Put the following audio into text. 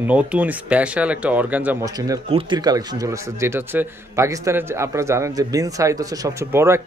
নতুন স্পেশাল একটা অর্গানজা মসলিনের কুর্তির কালেকশন চলে এসেছে, যেটা হচ্ছে পাকিস্তানের, আপনারা জানেন যে বিন সাইদ হচ্ছে সবচেয়ে বড়।